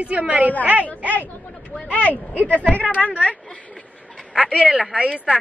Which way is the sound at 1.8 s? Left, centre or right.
Left.